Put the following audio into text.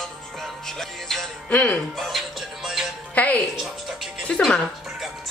Hey, she's a mom.